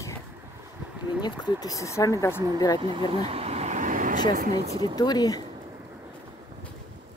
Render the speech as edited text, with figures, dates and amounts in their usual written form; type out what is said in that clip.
Или нет, кто это все сами должны убирать, наверное, частные территории.